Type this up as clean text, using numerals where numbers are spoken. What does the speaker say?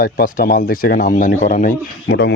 পাঁচটা মাল দেখছি এখানে আমদানি করা নেই মোটামুটি।